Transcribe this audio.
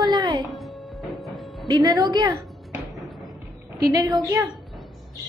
बोला है? डिनर हो गया? डिनर हो गया?